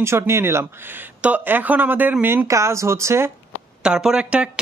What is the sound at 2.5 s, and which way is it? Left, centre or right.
Speech, right.